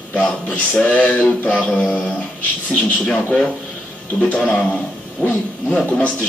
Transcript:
Par Bruxelles, par, si je me souviens encore, tobetaka na, oui, nous on commence déjà.